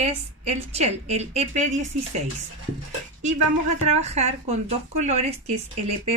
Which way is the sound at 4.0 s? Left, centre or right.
Right.